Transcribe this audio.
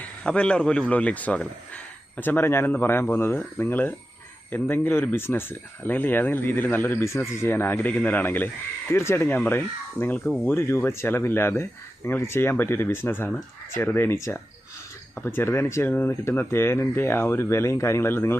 അപ്പോൾ എല്ലാവർക്കും ഒരു വ്ലോഗിലേക്ക് സ്വാഗതം. മച്ചന്മാരെ, ഞാനിന്ന് പറയാൻ പോകുന്നത്, നിങ്ങൾ എന്തെങ്കിലും ഒരു ബിസിനസ് അല്ലെങ്കിൽ ഏതെങ്കിലും രീതിയിൽ നല്ലൊരു ബിസിനസ് ചെയ്യാൻ ആഗ്രഹിക്കുന്നവരാണെങ്കിൽ തീർച്ചയായിട്ടും ഞാൻ പറയും, നിങ്ങൾക്ക് ഒരു രൂപ ചിലവില്ലാതെ നിങ്ങൾക്ക് ചെയ്യാൻ പറ്റിയൊരു ബിസിനസ്സാണ് ചെറുതേനീച്ച. അപ്പോൾ ചെറുതേനീച്ചയിൽ നിന്ന് കിട്ടുന്ന തേനിന്റെ ആ ഒരു വിലയും കാര്യങ്ങളെല്ലാം നിങ്ങൾ